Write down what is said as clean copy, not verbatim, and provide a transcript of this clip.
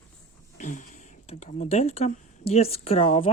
Така моделька яскрава.